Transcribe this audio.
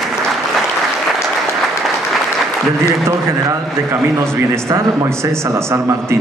Del director general de Caminos Bienestar, Moisés Salazar Martínez.